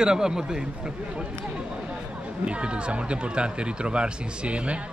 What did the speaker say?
Eravamo dentro. Io credo che sia molto importante ritrovarsi insieme.